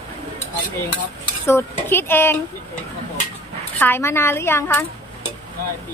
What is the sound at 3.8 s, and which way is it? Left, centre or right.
A woman's voice, centre.